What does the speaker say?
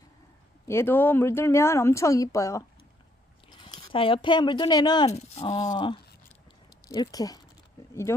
얘도 물들면 엄청 이뻐요. 자, 옆에 물든 애는 이렇게 이